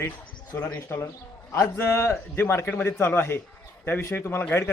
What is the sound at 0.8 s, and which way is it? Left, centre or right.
A man's voice, left.